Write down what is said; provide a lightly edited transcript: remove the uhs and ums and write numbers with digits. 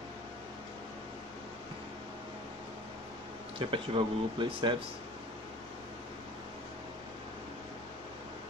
Aqui é para ativar o Google Play Service.